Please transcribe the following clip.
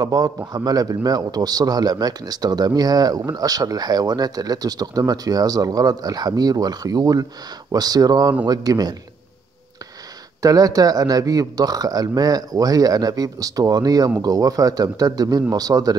عربات محملة بالماء وتوصلها لأماكن استخدامها. ومن أشهر الحيوانات التي استخدمت في هذا الغرض الحمير والخيول والثيران والجمال. 3. أنابيب ضخ الماء، وهي أنابيب اسطوانية مجوفة تمتد من مصادر.